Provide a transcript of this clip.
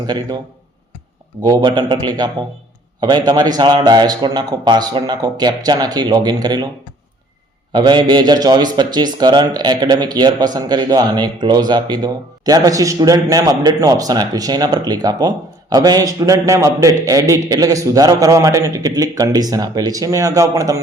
કરી દો. Go button પર ક્લિક આપો. હવે તમારી શાળાનો ડાયસ કોડ નાખો, પાસવર્ડ નાખો, કેપ્ચા નાખી લોગિન કરી લો. હવે 2024-25 current academic year પસંદ કરી દો અને ક્લોઝ આપી દો. ત્યાર પછી સ્ટુડન્ટ નેમ અપડેટનું ઓપ્શન આપ્યું છે, એના પર ક્લિક આપો. હવે અહીં student name update edit એટલે કે સુધારો કરવા માટેની કેટલીક કન્ડિશન આપેલી છે. મેં અગાઉ પણ તમને.